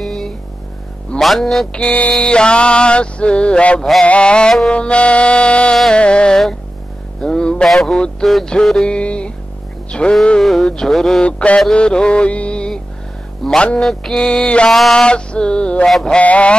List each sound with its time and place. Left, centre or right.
0.0 s a sound: centre
1.2 s music: centre
1.7 s music: centre
7.2 s speech: centre
8.8 s music: centre
10.4 s a sound: centre
10.7 s speech: centre
11.2 s mantra: centre
11.7 s music: centre
13.4 s a man's voice: centre
13.7 s music: centre
16.2 s speech: centre